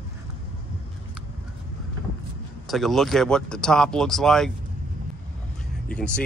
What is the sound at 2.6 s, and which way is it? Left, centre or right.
Speech, centre.